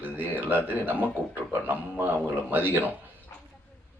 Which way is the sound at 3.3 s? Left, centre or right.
Left.